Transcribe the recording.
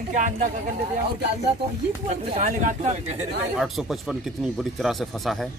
855 कितनी बुरी तरह से फंसा है।